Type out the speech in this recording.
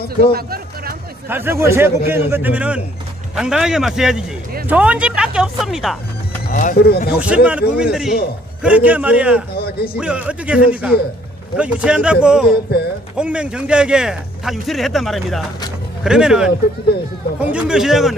달서구 제 국회의원 같으면은 당당하게 맞서야지. 좋은 집밖에 없습니다. 60만 국민들이 그렇게 말이야. 우리 어떻게 했습니까? 그 유치한다고 공명정대하게 다 유치를 했단 말입니다. 그러면은 홍준표 시장은.